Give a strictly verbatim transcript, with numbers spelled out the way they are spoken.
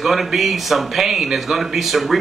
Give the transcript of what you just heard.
Going to be some pain. There's going to be some